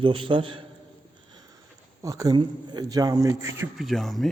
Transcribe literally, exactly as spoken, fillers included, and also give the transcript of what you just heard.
Dostlar, bakın cami küçük bir cami.